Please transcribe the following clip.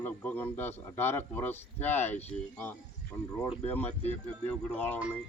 લગભગ અંદાજ 18 વર્ષ થયા છે. પણ રોડ બેમાંથી એક દેવગઢ વાળો નહીં.